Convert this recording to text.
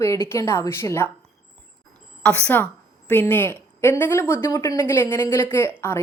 പേടിക്കേണ്ട ആവശ്യമില്ല. അഫ്സ, പിന്നെ എന്തെങ്കിലും ബുദ്ധിമുട്ടുണ്ടെങ്കിൽ എങ്ങനെയെങ്കിലുമൊക്കെ.